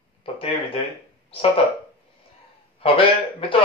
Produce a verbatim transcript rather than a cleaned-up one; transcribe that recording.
તો તે વિધેય સતત. હવે મિત્રો.